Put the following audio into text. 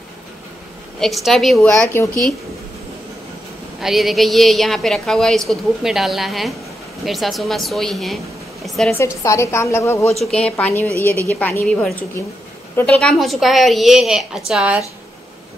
Extra भी हुआ क्योंकि, और ये देखिए ये यहाँ पे रखा हुआ है, इसको धूप में डालना है। मेरे सासू माँ सोई हैं। इस तरह से सारे काम लगभग हो चुके हैं। पानी, ये देखिए पानी भी भर चुकी हूँ, टोटल काम हो चुका है। और ये है अचार।